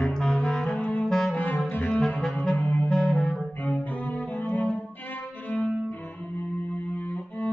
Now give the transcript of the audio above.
(no speech)